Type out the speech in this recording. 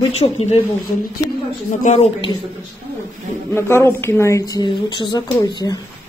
Бычок, не дай бог, залетит на коробки. На коробки на эти лучше закройте.